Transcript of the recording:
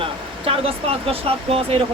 4 গজ, 5 গজ, 7 গজ এরকম।